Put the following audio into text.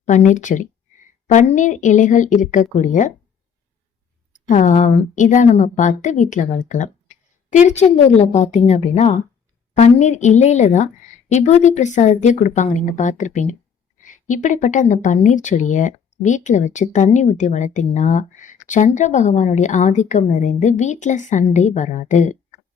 பன்னீர் செடி, பன்னீர் இலைகள் இருக்கக்கூடிய இதாக நம்ம பார்த்து வீட்டில் வளர்க்கலாம். திருச்செந்தூரில் பார்த்தீங்க அப்படின்னா பன்னீர் இலையில தான் விபூதி பிரசாதத்தையே கொடுப்பாங்க, நீங்கள் பார்த்துருப்பீங்க. இப்படிப்பட்ட அந்த பன்னீர் செடியை வீட்டில் வச்சு தண்ணி ஊற்றி வளர்த்தீங்கன்னா சந்திர பகவானுடைய ஆதிக்கம் நிறைந்து வீட்டில் சண்டை வராது.